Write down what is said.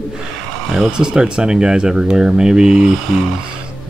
Alright, let's just start sending guys everywhere. Maybe he's...